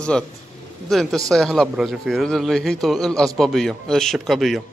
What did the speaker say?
Eżatt. Din tissejjaħ labra ġifieri, li ħitu il-qasba bija, ix-xibka bija.